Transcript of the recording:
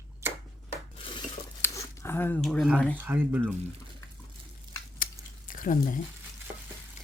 아유, 오랜만에. 살이 별로 없네. 그렇네.